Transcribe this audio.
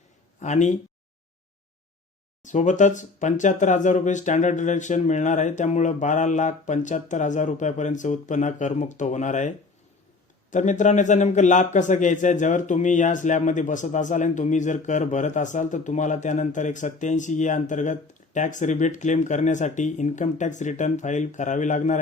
आणि सोबतच 75,000 रुपये स्टँडर्ड डिडक्शन मिळणार आहे. त्यामुळं 12,75,000 रुपयापर्यंतचं उत्पन्न करमुक्त होणार आहे. तर मित्रांनो, याचा नेमकं लाभ कसा घ्यायचा आहे? जर तुम्ही या स्लॅबमध्ये बसत असाल आणि तुम्ही जर कर भरत असाल, तर तुम्हाला त्यानंतर एक 87A अंतर्गत tax rebate claim करण्यासाठी income tax return file करावी लागणार.